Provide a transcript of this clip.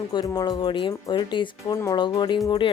കുരുമുളക് പൊടിയും 1 ടീസ്പൂൺ മുളക് പൊടിയും കൂടി.